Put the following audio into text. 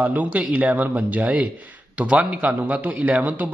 निकालूं कि 11 बन जाए, तो 1 निकालूंगा तो 11 तो।